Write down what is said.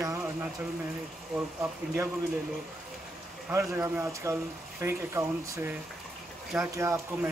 यहाँ अरुणाचल में और आप इंडिया को भी ले लो, हर जगह में आजकल फेक अकाउंट से क्या क्या आपको।